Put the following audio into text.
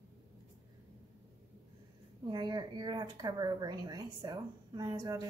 You know, you're gonna have to cover over anyway, so might as well do.